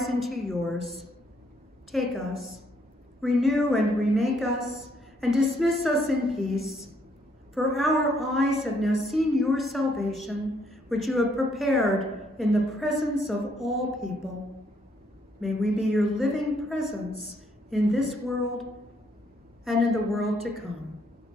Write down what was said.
Into yours. Take us, renew and remake us, and dismiss us in peace. For our eyes have now seen your salvation, which you have prepared in the presence of all people. May we be your living presence in this world and in the world to come.